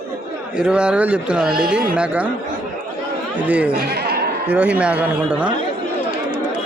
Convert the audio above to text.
26,000 చెప్తున్నారండి. ఇది మేక, ఇది సిరోహి మేక అనుకుంటున్నా.